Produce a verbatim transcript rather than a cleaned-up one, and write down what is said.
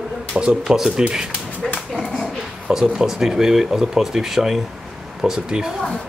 Also positive. Also positive, wait, wait, also positive shine, positive.